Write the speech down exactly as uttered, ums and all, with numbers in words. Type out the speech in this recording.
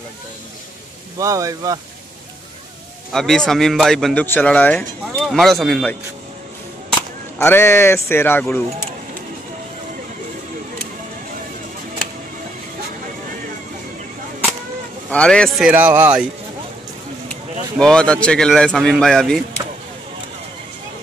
वाह भाई वाह। अभी शमीम भाई बंदूक चला रहा है, मारो शमीम भाई। अरे सेरा गुरु। अरे सेरा भाई बहुत अच्छे खेल रहे हैं शमीम भाई अभी।